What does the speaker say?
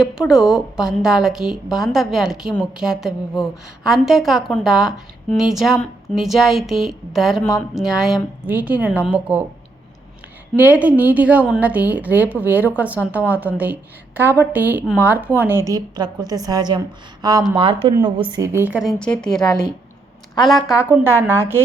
ఎప్పుడు బంధాలకి బాంధవ్యాలకి ముఖ్యత ఇవ్వు. అంతేకాకుండా నిజం, నిజాయితీ, ధర్మం, న్యాయం వీటిని నమ్ముకో. నేది నీదిగా ఉన్నది రేపు వేరొకరు సొంతం అవుతుంది. కాబట్టి మార్పు అనేది ప్రకృతి సహజం. ఆ మార్పును నువ్వు స్వీకరించే తీరాలి. అలా కాకుండా నాకే.